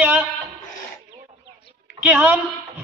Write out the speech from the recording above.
कि हम।